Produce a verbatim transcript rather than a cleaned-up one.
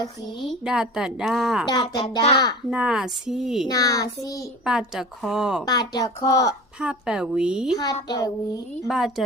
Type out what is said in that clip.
ခီ ဒတဒ ဒတဒ နာစီ နာစီ ပတခော ပါတခော ဖပဝီ ဖတဝီ ဘတ။